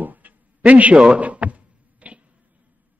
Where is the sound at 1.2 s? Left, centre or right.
Right.